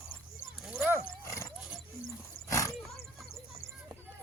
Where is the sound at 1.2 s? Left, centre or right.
Left.